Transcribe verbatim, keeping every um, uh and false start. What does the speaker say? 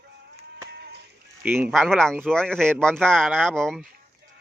กิ่งพันธุ์ฝรั่งสวนเกษตรบอนซ่านะครับผม